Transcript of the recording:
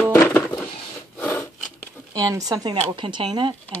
And something that will contain it. And